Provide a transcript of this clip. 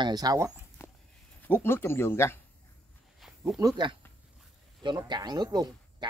Ngày sau á, rút nước trong vườn ra, rút nước ra cho nó cạn nước luôn.